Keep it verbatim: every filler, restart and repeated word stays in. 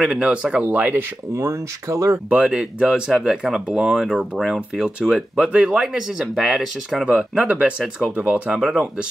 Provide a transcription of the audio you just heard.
Even know. It's like a lightish orange color, but it does have that kind of blonde or brown feel to it. But the likeness isn't bad. It's just kind of a, not the best head sculpt of all time, but I don't